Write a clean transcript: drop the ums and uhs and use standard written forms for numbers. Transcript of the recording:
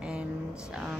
And